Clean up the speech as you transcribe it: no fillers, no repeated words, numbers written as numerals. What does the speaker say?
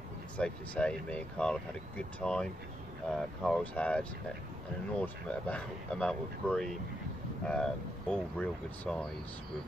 We can safely say me and Carl have had a good time. Carl's had an inordinate amount of bream, all real good size. With